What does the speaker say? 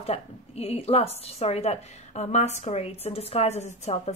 That masquerades and disguises itself as